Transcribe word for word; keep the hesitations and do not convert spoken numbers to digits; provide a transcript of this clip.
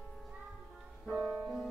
(no speech)